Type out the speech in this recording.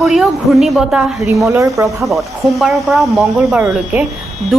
সাগৰীয় ঘূৰ্ণীবতাহ ৰিমলৰ প্ৰভাৱত সোমবাৰৰ পৰা মংগলবাৰলৈকে।